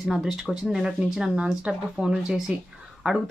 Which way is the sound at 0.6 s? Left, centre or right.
Centre.